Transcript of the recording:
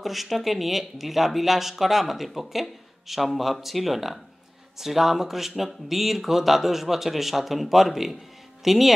কৃষ্ণকে নিয়ে লীলাবিলাস করা আমাদের পক্ষে সম্ভব ছিল না। শ্রীরামকৃষ্ণ দীর্ঘ 12 বছরের সাধন পর্বে তিনি